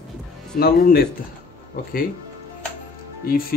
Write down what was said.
na luneta, ok? E